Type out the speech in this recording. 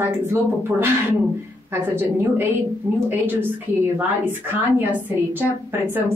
Tak zelo popularen, kako se reče, new ageovski val iskanja sreče, predvsem.